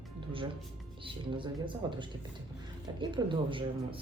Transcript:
Дуже щільно зав'язала, трошки підтягнула. Так, і продовжуємо.